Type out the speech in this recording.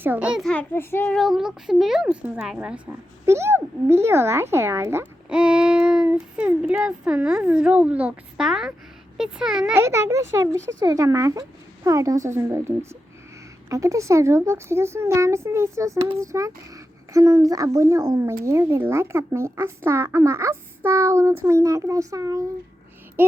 Oldu. Evet arkadaşlar, Roblox'u biliyor musunuz arkadaşlar? Biliyorlar herhalde. Siz biliyorsanız Roblox'ta bir tane... Evet arkadaşlar, bir şey söyleyeceğim Berfin. Pardon sözümü böldüğüm için. Arkadaşlar, Roblox videosunun gelmesini de istiyorsanız lütfen kanalımıza abone olmayı ve like atmayı asla ama asla unutmayın arkadaşlar.